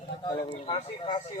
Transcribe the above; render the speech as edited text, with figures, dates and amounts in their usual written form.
Khasi, Khasi.